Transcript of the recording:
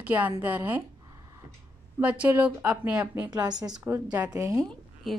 के अंदर है। बच्चे लोग अपने अपने क्लासेस को जाते हैं। ये।